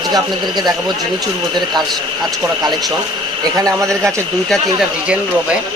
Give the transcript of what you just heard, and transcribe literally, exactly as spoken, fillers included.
আজকে আপনাদেরকে দেখাবো জিমিচুর মধ্যে কাজ কাজ করা কালেকশন। এখানে আমাদের কাছে দুইটা তিনটা ডিজাইন হবে।